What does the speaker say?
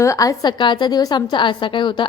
आज सकाळचा दिवस आमचा असा काय होता.